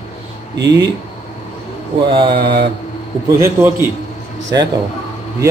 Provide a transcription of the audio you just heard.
E o projetor aqui, certo? Ó.